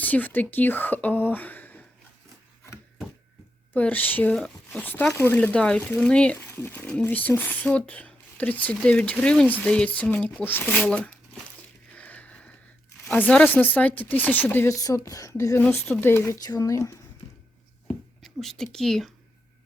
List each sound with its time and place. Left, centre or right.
0.0 s speech: left
3.8 s speech: centre
4.4 s speech: centre
4.8 s speech: left
6.5 s a sound: left
6.7 s speech: centre
10.7 s speech: centre
11.9 s a sound: centre
13.1 s speech: centre
14.8 s speech: left
15.7 s speech: left
16.4 s speech: left
17.8 s a sound: centre